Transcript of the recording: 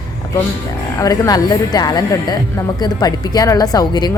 അപ്പം അവർക്ക് നല്ലൊരു ടാലന്റ് ഉണ്ട്. നമുക്കിത് പഠിപ്പിക്കാനുള്ള സൗകര്യങ്ങൾ.